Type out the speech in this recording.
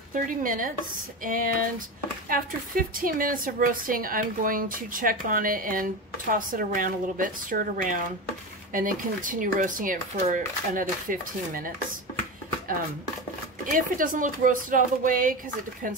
30 minutes, and after 15 minutes of roasting, I'm going to check on it and toss it around a little bit, stir it around, and then continue roasting it for another 15 minutes. If it doesn't look roasted all the way, because it depends